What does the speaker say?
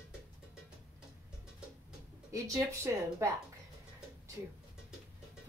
Egyptian, back. 2.